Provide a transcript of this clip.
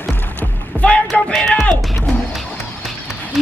Fire torpedo!